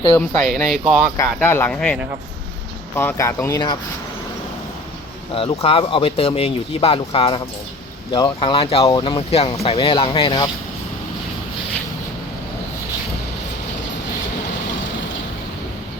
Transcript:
เติมใส่ในกรองอากาศด้านหลังให้นะครับ กรองอากาศตรงนี้นะครับ ลูกค้าเอาไปเติมเองอยู่ที่บ้านลูกค้านะครับผมเดี๋ยวทางร้านจะเอาน้ำมันเครื่องใส่ไว้ในลังให้นะครับ